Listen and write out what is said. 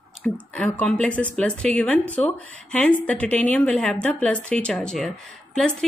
Complex is plus 3 given, so hence the titanium will have the plus 3 charge here. Plus 3.